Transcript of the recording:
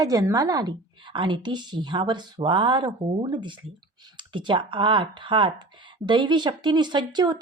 जन्माला आली आणि ती सिंहावर स्वार होऊन दिसली. तिच्या आठ हात दैवी शक्तीने सज्ज होते.